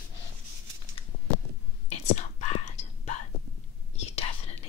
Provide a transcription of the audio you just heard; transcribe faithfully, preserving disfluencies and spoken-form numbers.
It's not bad, but you definitely.